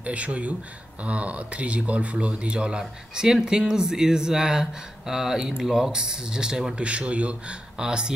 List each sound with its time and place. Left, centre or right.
0.0 s speech: right
6.8 s speech: right